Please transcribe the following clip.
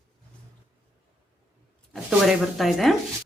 10:30 ಬರ್ತಾ ಇದೆ.